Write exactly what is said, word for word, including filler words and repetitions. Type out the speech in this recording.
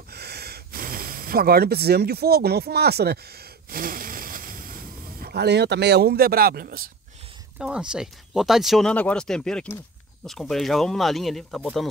Agora não precisamos de fogo, não fumaça, né? A lenha tá meio úmida, é brabo, né, meus? Então é isso aí. Vou estar adicionando agora os temperos aqui, meus companheiros. Já vamos na linha ali, tá botando.